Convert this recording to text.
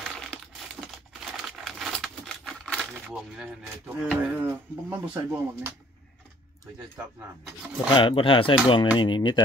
ມີບ່ວງຢູ່ໃນຫັ້ນເດ້ ຈົກ. ເອີ ມັນບໍ່ໃສ່ບ່ວງບັກນີ້. ເພື່ອຈະຕັກນ້ຳ. ບໍ່ຖ້າໃສ່ບ່ວງອັນນີ້ນີ້ ມີແຕ່